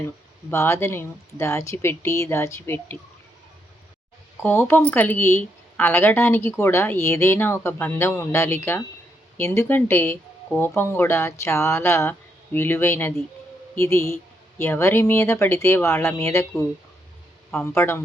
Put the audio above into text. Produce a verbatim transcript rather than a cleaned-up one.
బాధను దాచిపెట్టి దాచిపెట్టి. కోపం కలిగి అలగడానికి కూడా ఏదైనా ఒక బంధం ఉండాలిగా. ఎందుకంటే కోపం కూడా చాలా విలువైనది. ఇది ఎవరి మీద పడితే వాళ్ళ మీదకు పంపడం.